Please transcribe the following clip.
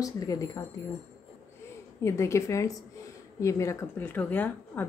सिल के दिखाती हूँ। ये देखिए फ्रेंड्स, ये मेरा कंप्लीट हो गया। अब।